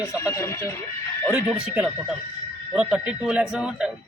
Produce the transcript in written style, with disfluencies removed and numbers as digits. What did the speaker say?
ಸಫಾ ಕರ್ಮಚಾರಿ ಅವ್ರಿಗೆ ದುಡ್ಡು ಸಿಕ್ಕಿಲ್ಲ. ಟೋಟಲ್ ಪೂರ 32 ಲ್ಯಾಕ್ಸ್.